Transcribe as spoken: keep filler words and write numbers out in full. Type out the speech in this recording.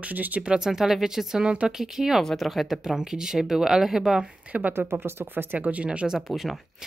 trzydzieści procent, ale wiecie co, no takie kijowe trochę te promki dzisiaj były, ale chyba, chyba to po prostu kwestia godziny, że za późno.